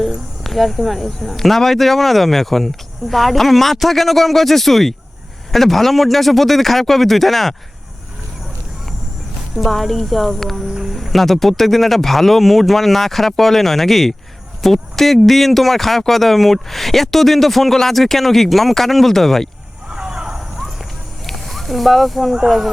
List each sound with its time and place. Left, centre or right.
0.4 s speech: centre
9.6 s speech: centre
19.9 s vehicle: centre
21.2 s a sound: centre
22.4 s speech: centre